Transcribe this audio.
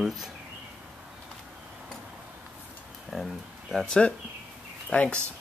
And that's it. Thanks.